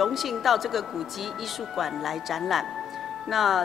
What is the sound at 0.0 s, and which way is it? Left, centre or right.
Speech, centre.